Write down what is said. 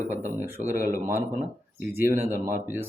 కొంతమంది షుగర్ వాళ్ళు మానుకున్న ఈ జీవన మార్పు చేసుకు.